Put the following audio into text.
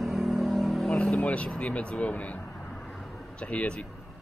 ونخدموا على شي خديمات زويونين. تحياتي.